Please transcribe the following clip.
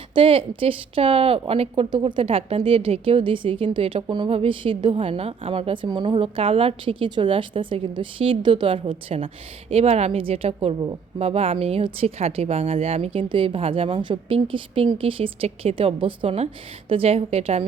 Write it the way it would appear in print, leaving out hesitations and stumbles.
তো চেষ্টা অনেক করতে করতে ঢাকনা দিয়ে ঢেকেও দিছি, কিন্তু এটা কোনোভাবেই সিদ্ধ হয় না। আমার কাছে মনে হলো কালার ঠিকই চলে আসতেছে, কিন্তু সিদ্ধ তো আর হচ্ছে না। এবার আমি যেটা করব, বাবা আমি হচ্ছি খাঁটি বাঙালি, আমি কিন্তু এই ভাজা মাংস pinkish pinkish stake খেতে অভ্যস্ত না। তো যাই হোক, এটা আমি